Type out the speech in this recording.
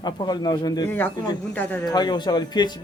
아파가지고 나오셨는데 예, 약국만 문 닫아요. 가게 오셔가지고 BHB.